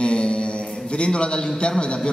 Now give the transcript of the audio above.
Vedendola dall'interno è davvero